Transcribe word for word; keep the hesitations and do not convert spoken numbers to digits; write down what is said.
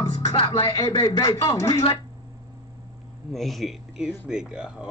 Clap like a baby. Uh, we like. Nigga, this nigga hard.